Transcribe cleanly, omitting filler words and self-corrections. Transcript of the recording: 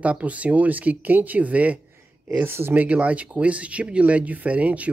Tá para os senhores que quem tiver essas Maglite com esse tipo de LED diferente,